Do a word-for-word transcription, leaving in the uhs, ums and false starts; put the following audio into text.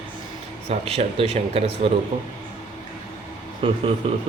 సాక్షాత్తు శంకర స్వరూపం.